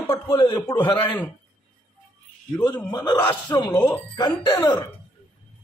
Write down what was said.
పట్టుకోలేదు ఎప్పుడు హెరాయిన్. ఈరోజు మన రాష్ట్రంలో కంటైనర్.